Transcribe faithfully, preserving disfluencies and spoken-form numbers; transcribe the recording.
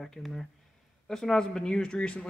Back in there. This one hasn't been used recently.